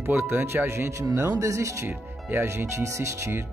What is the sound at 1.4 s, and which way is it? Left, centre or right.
Speech, right.